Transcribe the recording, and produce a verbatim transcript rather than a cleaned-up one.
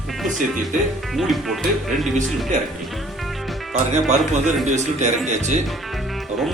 உப்பு சேர்த்திட்டு மூடி போட்டு ரெண்டு விசில் விட்டு இறக்கிடலாம். பாருங்க, பருப்பு வந்து ரெண்டு விசில் விட்டு இறக்கியாச்சு. ரொம்ப.